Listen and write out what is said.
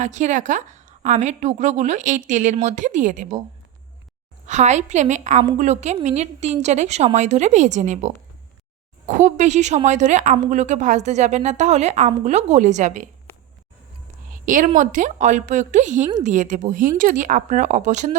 মাখিয়ে রাখা আমের টুকরোগুলো এই তেলের মধ্যে দিয়ে দেব। হাই ফ্লেমে আমগুলোকে মিনিট 3-4 সময় ধরে ভেজে নেব। খুব বেশি সময় ধরে আমগুলোকে ভাজতে যাবেন না, তাহলে আমগুলো গলে যাবে। এর মধ্যে অল্প একটু হিং দিয়ে দেব। হিং যদি আপনারা অপছন্দ